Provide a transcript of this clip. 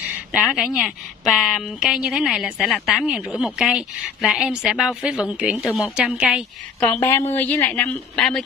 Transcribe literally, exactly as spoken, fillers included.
Đó cả nhà. Và cây như thế này là sẽ là tám ngàn rưỡi một cây. Và em sẽ bao phí vận chuyển từ một trăm cây. Còn ba mươi với lại năm ba mươi.